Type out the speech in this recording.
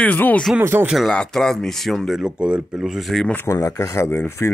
3, 2, 1, estamos en la transmisión de Loco del Peluso y seguimos con la caja del Phil.